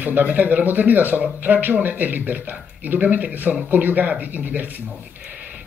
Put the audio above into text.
Fondamentali della modernità sono ragione e libertà, indubbiamente che sono coniugati in diversi modi.